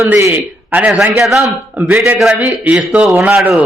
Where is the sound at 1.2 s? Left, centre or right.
Centre.